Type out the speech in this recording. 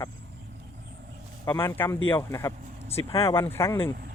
ประมาณกำเดียวนะครับ 15 วันครั้งหนึ่ง